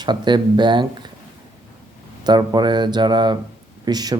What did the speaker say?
সাথে ব্যাংক, তারপরে যারা বিশ্ব।